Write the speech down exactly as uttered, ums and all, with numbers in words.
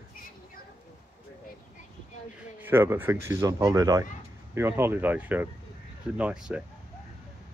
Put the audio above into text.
Sherbet thinks he's on holiday. You're on holiday, Sherbet. Is it nice there?